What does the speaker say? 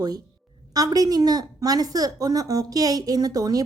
പോയി. അവിടെ നിന്ന് മനസ്സ് ഒന്ന് ഓക്കെയായി എന്ന് തോന്നിയ.